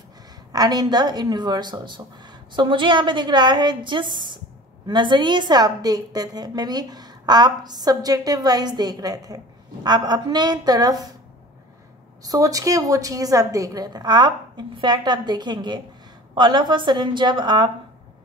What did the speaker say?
and in the universe also. So मुझे यहाँ पे दिख रहा है जिस नज़रिए से आप देखते थे, मे बी आप सब्जेक्टिव वाइज देख रहे थे, आप अपने तरफ सोच के वो चीज़ आप देख रहे थे। आप इनफैक्ट आप देखेंगे all of a sudden जब आप